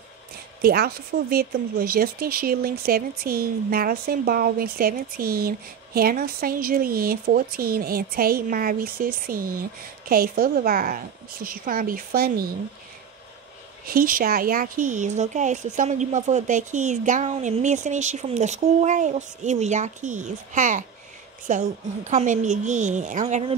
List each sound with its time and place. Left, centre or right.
0.6 s speech: right
13.8 s a woman's voice: right